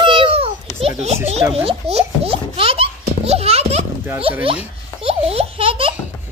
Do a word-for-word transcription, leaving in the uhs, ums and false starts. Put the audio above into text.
इसका जो सिस्टम है हम तैयार करेंगे।